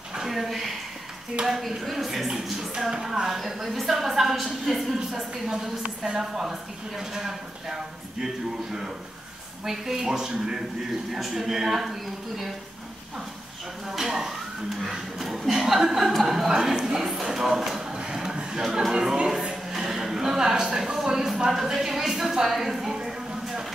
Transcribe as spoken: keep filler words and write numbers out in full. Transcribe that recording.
Ir tai yra kaip virusas visam, a, visam pasaulyje išplitęs virusas, tai mobilusis telefonas, kai kurie prie rankos priauga. Дети уже Vaikai восемь лет, девять лет имеют aštuonių metų jau turi. Имеют вот она. Я говорю, Nu va, aš sakau, o jūs matot akivaizdų pavyzdį.